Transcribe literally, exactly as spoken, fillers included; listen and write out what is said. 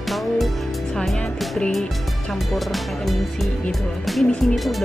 Atau misalnya tea tree campur vitamin C gitu loh. Tapi di sini tuh udah.